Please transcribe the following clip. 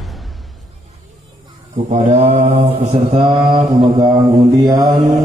Kepada peserta pemegang undian.